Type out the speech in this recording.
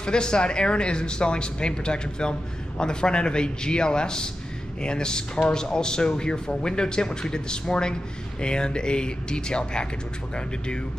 For this side, Aaron is installing some paint protection film on the front end of a GLS, and this car is also here for window tint, which we did this morning, and a detail package, which we're going to do.